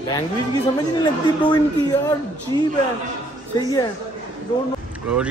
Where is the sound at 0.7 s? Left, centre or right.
Centre.